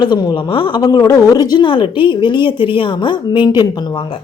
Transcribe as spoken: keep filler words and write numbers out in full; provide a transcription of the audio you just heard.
மூலமாக அவங்களோட ஒரிஜினாலிட்டி வெளியே தெரியாமல் மெயின்டைன் பண்ணுவாங்க.